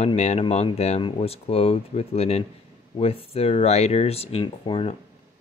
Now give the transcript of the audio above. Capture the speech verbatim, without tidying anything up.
One man among them was clothed with linen, with the writer's inkhorn.